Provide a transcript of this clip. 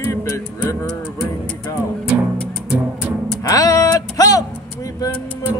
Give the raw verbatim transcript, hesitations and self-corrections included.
Big river, when you call. I talk weeping.